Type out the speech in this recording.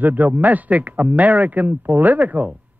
A domestic American political